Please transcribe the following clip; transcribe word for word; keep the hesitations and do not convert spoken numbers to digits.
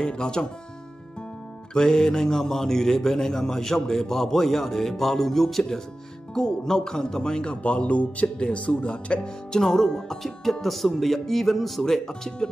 ဒါကြောင့် ဘယ်နိုင်ငံမှာနေတယ် ဘယ်နိုင်ငံမှာရောက်တယ် ဘာဘွဲ့ရတယ် ဘာလူမျိုးဖြစ်တယ်ဆို ကိုနောက်ခံသမိုင်းကဘာလို့ဖြစ်တယ်ဆိုတာထက် ကျွန်တော်တို့မှာ အဖြစ်ပြက်တစုံတရာ event ဆိုတဲ့အဖြစ်ပြက်။